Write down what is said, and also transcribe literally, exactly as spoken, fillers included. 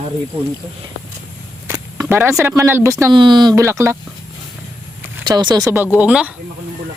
Hari po nito. Parang ang sarap manalbos ng bulaklak. Sausaw sa bagoong, no? Ay, makulong.